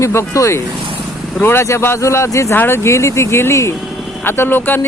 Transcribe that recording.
मी बघतोय रोडाच्या बाजूला जी झाडं गेली ती गेली. आता लोकांनी.